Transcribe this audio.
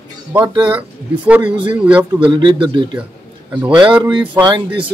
But before using, we have to validate the data. And where we find this